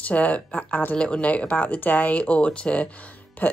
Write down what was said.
To add a little note about the day or to put